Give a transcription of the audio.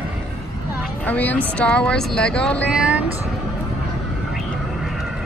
Are we in Star Wars Lego Land?